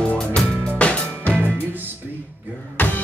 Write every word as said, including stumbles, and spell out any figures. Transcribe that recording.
Boy, and you speak, girl.